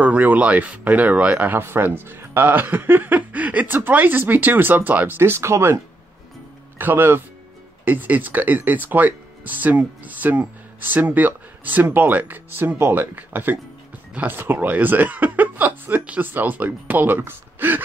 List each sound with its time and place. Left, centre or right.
0.0 s speech: centre
6.8 s speech: right